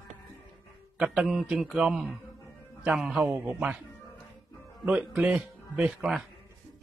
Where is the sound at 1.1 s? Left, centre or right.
Centre.